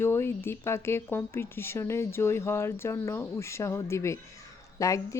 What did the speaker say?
জয়ী দীপাকে কম্পিটিশনে জয়ী হওয়ার জন্য উৎসাহ দিবে। লাইক দিয়ে।